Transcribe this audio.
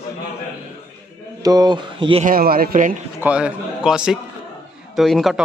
तो ये है हमारे फ्रेंड कौशिक, तो इनका।